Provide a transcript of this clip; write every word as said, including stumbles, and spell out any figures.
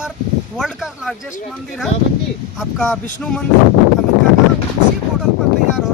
World का largest मंदिर है आपका विष्णु मंदिर अमेरिका का, उसी मॉडल पर तैयार हो।